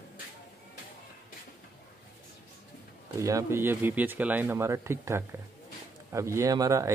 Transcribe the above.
तो यहाँ पे ये VPH का लाइन हमारा ठीक ठाक है। अब ये हमारा।